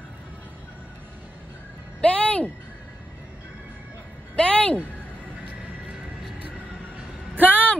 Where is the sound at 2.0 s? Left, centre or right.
Left.